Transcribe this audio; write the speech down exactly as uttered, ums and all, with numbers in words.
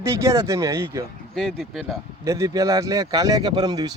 ક્યારે તમે એ કયો? બે દી પહેલા. બે દી પહેલા એટલે કાલે કે પરમ દિવસે?